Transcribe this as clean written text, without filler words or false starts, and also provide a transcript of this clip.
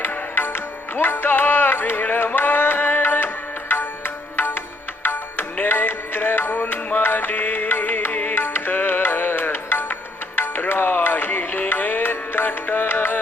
भूता भिडमान, नेत्र उन्मलित राहिले तट.